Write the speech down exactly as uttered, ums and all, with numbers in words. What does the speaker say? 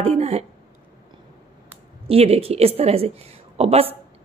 देना है। ये देखिए इस तरह से, और बस।